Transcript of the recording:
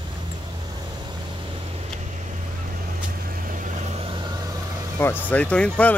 Ó, esses aí estão indo para